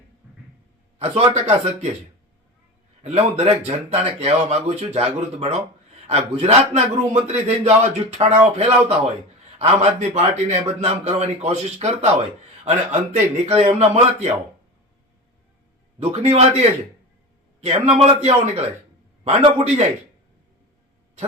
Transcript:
આ 100% સત્ય છે. એટલે હું દરેક જનતાને કહેવા માંગુ છું, જાગૃત બનો. આ ગુજરાતના ગૃહમંત્રી થઈને જો આવા જુઠ્ઠાણાઓ ફેલાવતા હોય, આમ આદમી પાર્ટીને બદનામ કરવાની કોશિશ કરતા હોય અને અંતે નીકળે એમના મળતિયાઓ. દુઃખની વાત એ છે કે એમના મળતિયાઓ નીકળે છે, ભાંડો ફૂટી જાય છે.